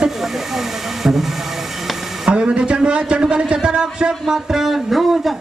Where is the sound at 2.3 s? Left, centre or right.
Right.